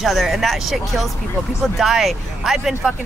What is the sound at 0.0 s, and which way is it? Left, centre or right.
Speech, centre.